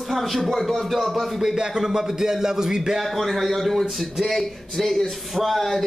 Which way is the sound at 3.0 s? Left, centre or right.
Centre.